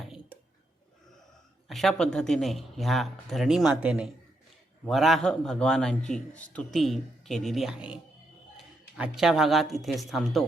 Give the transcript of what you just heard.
आहेत. अशा पद्धतीने ह्या धरणी मातेने वराह भगवानांची स्तुती केलेली आहे. आजच्या भागात इथेच थांबतो.